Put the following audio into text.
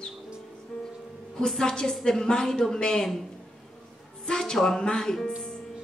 Who searches the mind of men, search our minds.